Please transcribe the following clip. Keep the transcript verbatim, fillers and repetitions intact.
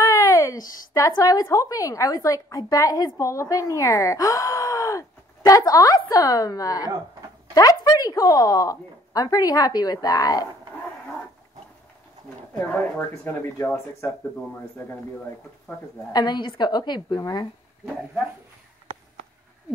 Gosh, that's what I was hoping. I was like, I bet his bowl will fit in here. That's awesome. That's pretty cool. Yeah. I'm pretty happy with that. Yeah. Everybody at work is gonna be jealous except the boomers. They're gonna be like, what the fuck is that? And then you just go, okay, boomer. Yeah, exactly.